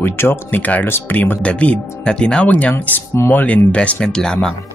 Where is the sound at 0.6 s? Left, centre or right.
Left.